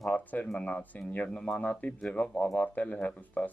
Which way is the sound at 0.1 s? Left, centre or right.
Left.